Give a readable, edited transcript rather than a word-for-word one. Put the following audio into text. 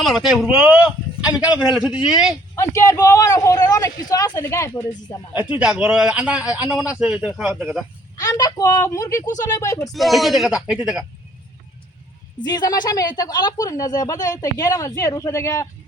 আমার বাচ্চা ঘুরবো, আমি কেমন হেলে ছুটিছি। অন কেরবো আমার হরের অনেক কিছু আছে গায়ে পড়েছি জামা। তুই যা ঘর, আন্না আন্না মনে আছে, খাওয়া দেখা যা। আন্ডা কো মুরগি কুচলে বই পড়ছে। এইতে দেখা যা, এইতে দেখা। জি জামা স্বামী এটা আলাপ করুন না যে বাদে এতে গেলাম যে রূপে দেখে।